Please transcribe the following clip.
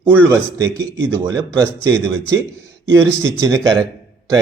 ഉൾവശത്തേക്ക് ഇതുപോലെ പ്രസ് ചെയ്ത് വെച്ച് ഈ ഒരു സ്റ്റിച്ചിന് കറക്റ്റായിട്ട്.